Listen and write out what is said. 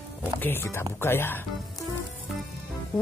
Oke, kita buka ya.